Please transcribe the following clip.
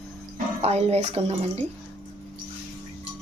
Oil వేసుకుందామండి.